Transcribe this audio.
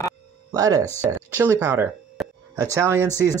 lettuce, chili powder, Italian seasoning.